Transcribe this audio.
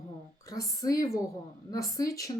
Красивого, насиченого.